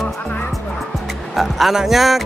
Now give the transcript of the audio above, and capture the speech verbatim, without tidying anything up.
Anaknya?